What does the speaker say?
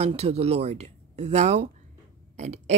Unto the Lord, thou and